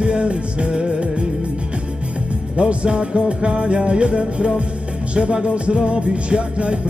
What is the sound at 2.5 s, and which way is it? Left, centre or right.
Music, right.